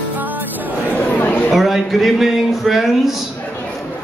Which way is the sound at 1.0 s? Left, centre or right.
Left.